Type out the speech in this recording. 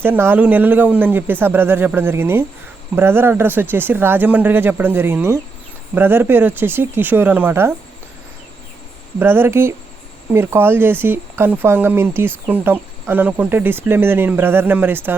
4 నెలలుగా ఉందని చెప్పేసి ఆ బ్రదర్ చెప్పడం జరిగింది. బ్రదర్ అడ్రస్ వచ్చేసి రాజమండ్రిగా చెప్పడం జరిగింది. బ్రదర్ పేరు వచ్చేసి కిషోర్ అనమాట. బ్రదర్కి మీరు కాల్ చేసి కన్ఫామ్గా మేము తీసుకుంటాం అని అనుకుంటే డిస్ప్లే మీద నేను బ్రదర్ నెంబర్ ఇస్తాను.